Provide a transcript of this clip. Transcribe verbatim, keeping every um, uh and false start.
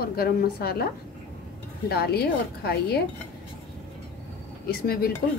और गरम मसाला डालिए और खाइए। इसमें बिल्कुल।